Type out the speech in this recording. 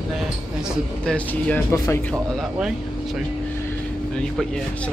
There's the buffet carter that way. So you've got your